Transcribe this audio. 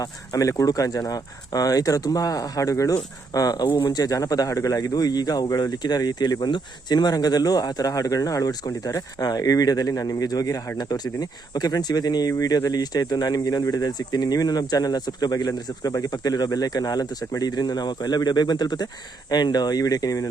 ಆಮೇಲೆ ಕುಡುಕಾಂಜನ, ಈ ಥರ ತುಂಬ ಹಾಡುಗಳು, ಅವು ಮುಂಚೆ ಜಾನಪದ ಹಾಡುಗಳಾಗಿದ್ದವು. ಈಗ ಅವುಗಳು ಲಿಖಿತ ರೀತಿಯಲ್ಲಿ ಬಂದು ಸಿನಿಮಾ ರಂಗದಲ್ಲೂ ಆ ಥರ ಹಾಡುಗಳನ್ನ ಅಳವಡಿಸ್ಕೊಂಡಿದ್ದಾರೆ. ಈ ವಿಡಿಯೋದಲ್ಲಿ ನಾನು ನಿಮಗೆ ಜೋಗಿರ ಹಾಡನ್ನ ತೋರಿಸಿದ್ದೀನಿ. ಓಕೆ ಫ್ರೆಂಡ್ಸ್, ಇವತ್ತಿನ ಈ ವಿಡಿಯೋದಲ್ಲಿ ಇಷ್ಟ ಆಯಿತು. ನಾನು ನಿಮ್ಗೆ ಇನ್ನೊಂದು ವಿಡಿಯೋದಲ್ಲಿ ಸಿಗ್ತೀನಿ. ನೀವು ನಮ್ಮ ಚಾನಲ್ನ ಸಬ್ಸ್ಕ್ರೈಬ್ ಆಗಿಲ್ಲ ಅಂದರೆ ಸಬ್ಸ್ಕ್ರೈಬ್ ಆಗಿ, ಪಕ್ಕದಲ್ಲಿರೋ bell icon all ಅಂತ ಸೆಟ್ ಮಾಡಿ. ಇದರಿಂದ ನಾವು ಎಲ್ಲ ವಿಡಿಯೋ ಬೇಗ ಬಂದು ತಲುಪುತ್ತೆ. ಆ್ಯಂಡ್ ಈ ವಿಡಿಯೋಕ್ಕೆ ನೀವು.